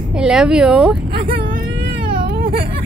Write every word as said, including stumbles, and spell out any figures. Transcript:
I love you.